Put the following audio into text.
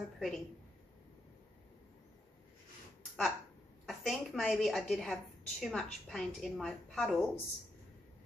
Pretty. But I think maybe I did have too much paint in my puddles.